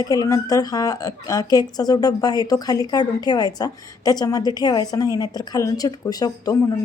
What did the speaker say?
केल्यानंतर हा केकचा जो डब्बा आहे तो खाली काढून ठेवायचा, त्याच्यामध्ये ठेवायचा नाही, नाहीतर खालून चिटकू शकतो म्हणून.